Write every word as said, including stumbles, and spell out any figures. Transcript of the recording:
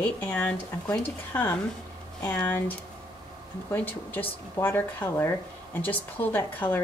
And I'm going to come and I'm going to just watercolor and just pull that color.